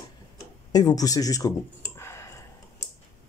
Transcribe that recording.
Et vous poussez jusqu'au bout.